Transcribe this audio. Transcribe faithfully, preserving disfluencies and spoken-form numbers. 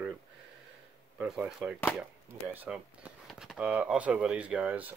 Group. Butterfly Flick, yeah. Okay, so, uh, also by these guys.